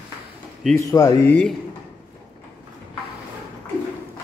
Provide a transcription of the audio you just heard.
Isso aí.